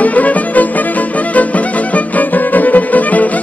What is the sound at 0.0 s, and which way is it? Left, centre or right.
Music, left.